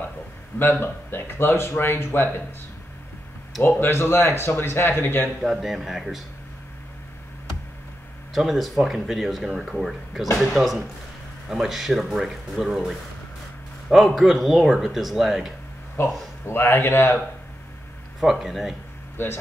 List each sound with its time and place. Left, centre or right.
0.6 s speech: left
3.6 s speech: left
5.4 s speech: centre
8.4 s speech: centre
16.0 s speech: left
18.2 s speech: centre
19.2 s speech: left